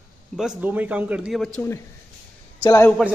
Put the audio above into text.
बस दो में ही काम कर दिया बच्चों ने। चला है ऊपर।